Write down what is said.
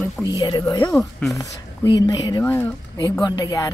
कुहिएर गयो। कुहिँदाखेरिमा 1 घन्टा।